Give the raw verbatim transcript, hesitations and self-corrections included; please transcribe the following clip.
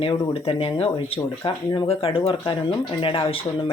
എണ്ണയോടുകൂടി തന്നെ അങ്ങ് ഒഴിച്ചു കൊടുക്കാം. ഇനി നമുക്ക് കടുക് വറുക്കാനൊന്നും എണ്ണയുടെ ആവശ്യമൊന്നും.